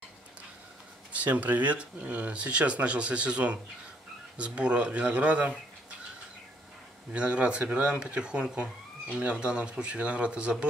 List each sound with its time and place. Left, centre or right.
1.1 s speech: centre
7.1 s speech: centre